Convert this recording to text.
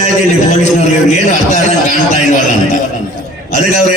ಇದ್ದೀನಿ ಪೊಲೀಸ್ನವ್ರಿಗೆ, ಇವ್ರಿಗೆ ಏನು ಅರ್ಥ ಆದಂಗೆ ಕಾಣ್ತಾ ಇಲ್ವಲ್ಲ ಅಂತ. ಅದಕ್ಕೆ ಅವ್ರು.